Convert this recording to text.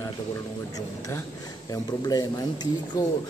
Con la nuova giunta. È un problema antico.